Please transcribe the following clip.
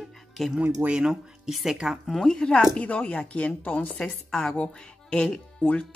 que es muy bueno y seca muy rápido. Y aquí entonces hago el último.